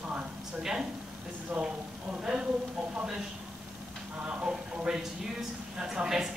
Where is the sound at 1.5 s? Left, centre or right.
Centre.